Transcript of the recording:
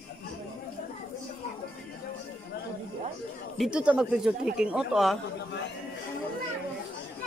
Dito ta mag-picture taking auto ah.